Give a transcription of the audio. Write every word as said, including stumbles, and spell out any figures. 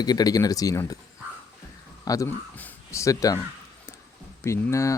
ഇട്ടടിക്കുന്നൊരു സീനുണ്ട്, അതും സെറ്റാണ്. പിന്നെ.